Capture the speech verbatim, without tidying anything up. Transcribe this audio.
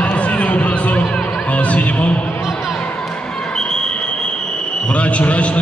Синему бросок, балл синему. Врач, врач.